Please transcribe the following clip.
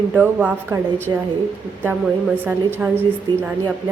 मिनटं वाफ काढायची आहे, त्यामुळे मसाले छान शिजतील आणि आपल्या.